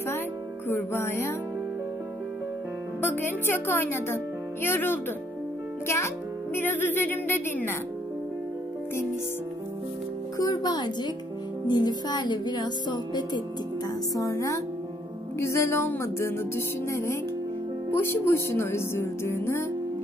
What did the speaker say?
Nilüfer kurbağaya, "Bugün çok oynadın, yoruldun. Gel biraz üzerimde dinlen," demiş. Kurbağacık Nilüfer'le biraz sohbet ettikten sonra güzel olmadığını düşünerek boşu boşuna üzüldüğünü,